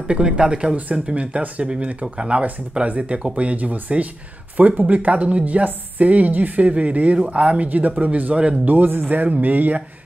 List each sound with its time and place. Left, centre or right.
0.1 s speech: right
0.7 s a woman's voice: right
8.6 s speech: right